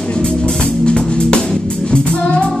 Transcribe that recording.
Oh.